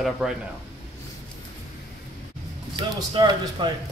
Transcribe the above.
Up right now. So we'll start just by